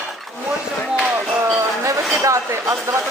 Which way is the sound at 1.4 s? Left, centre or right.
Right.